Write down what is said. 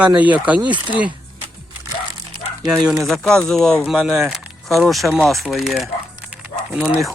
Мене є каністрі. Я його не заказував, в мене хороше масло є. Воно не